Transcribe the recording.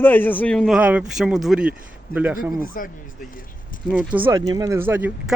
Кидайся своїми ногами по всьому дворі, бляха. Ти задньої здаєш. Ну, то задні, в мене ззаді.